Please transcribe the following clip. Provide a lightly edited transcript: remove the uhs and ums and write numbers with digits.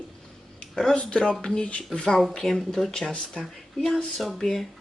Rozdrobnić wałkiem do ciasta. Ja sobie